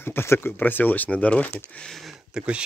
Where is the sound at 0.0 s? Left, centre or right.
Left.